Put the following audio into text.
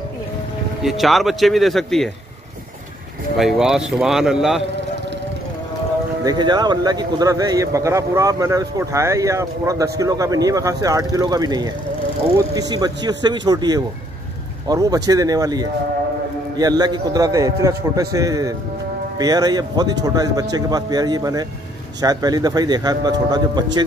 ये 4 बच्चे भी दे सकती है भाई, वाह सुभान अल्लाह। देखिए जनाब, अल्लाह की कुदरत है। ये बकरा पूरा मैंने इसको उठाया, या पूरा 10 किलो का भी नहीं है, मेरे ख्याल से 8 किलो का भी नहीं है। और वो तीसरी बच्ची उससे भी छोटी है वो, और वो बच्चे देने वाली है। ये अल्लाह की कुदरत है। इतना छोटे से पेयर है, ये बहुत ही छोटा, इस बच्चे के पास पेयर ये मैंने शायद पहली दफ़ा ही देखा है इतना छोटा, जो बच्चे।